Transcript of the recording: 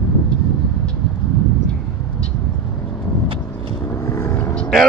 And